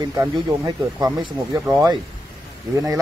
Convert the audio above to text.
เป็นการยุยงให้เกิดความไม่สงบเรียบร้อย หรือใน